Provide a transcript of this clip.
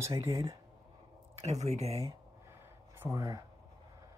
I did every day for.